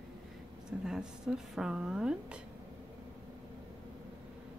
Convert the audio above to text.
So that's the front.